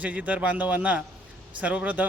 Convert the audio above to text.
इतर बांधवांना सर्वप्रथम.